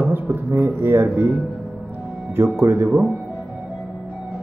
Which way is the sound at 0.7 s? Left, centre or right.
Right.